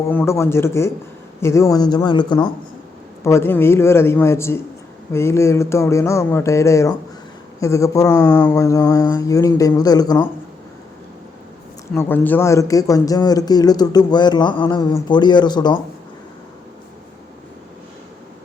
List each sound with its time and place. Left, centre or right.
0.1 s speech: centre
11.9 s speech: centre